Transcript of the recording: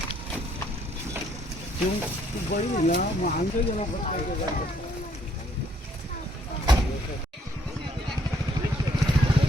तू बैल आहे ना, मग आमच्या गेला.